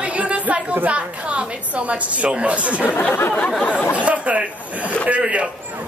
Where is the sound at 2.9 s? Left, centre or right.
Left.